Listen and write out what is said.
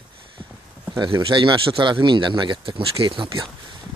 Lehet, hogy most egymásra talált, hogy mindent megettek most két napja.